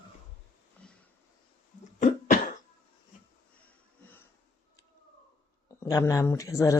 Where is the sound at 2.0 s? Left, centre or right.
Left.